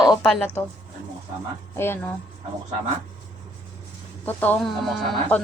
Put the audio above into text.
Pala to. Ano mo kasama? Ayan oh. Ano mo kasama? Totoong Tama kasama?